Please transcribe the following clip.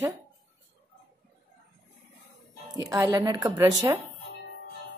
ये आईलाइनर का ब्रश है।